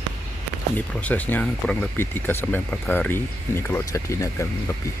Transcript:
Ini prosesnya kurang lebih 3-4 hari. Ini kalau jadi ini akan lebih